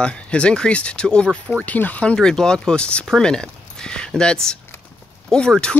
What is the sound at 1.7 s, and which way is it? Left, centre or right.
Speech, left.